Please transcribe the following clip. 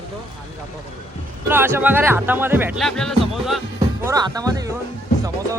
आणि जातो आपण. तर अशा प्रकारे हातामध्ये भेटले आपल्याला समोसा. पोरं हातामध्ये घेऊन समोसा.